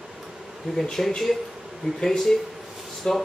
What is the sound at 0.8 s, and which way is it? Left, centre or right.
Speech, centre.